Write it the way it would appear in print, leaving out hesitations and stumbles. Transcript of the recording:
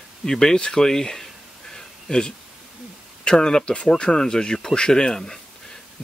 You basically turn it up to 4 turns as you push it in.